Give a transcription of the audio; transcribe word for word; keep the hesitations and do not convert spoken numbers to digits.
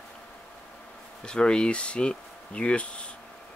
It's very easy. You just